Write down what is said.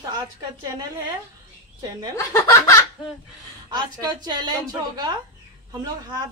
तो आज का चैनल है, चैनल आज का चैलेंज होगा, हम लोग हाथ।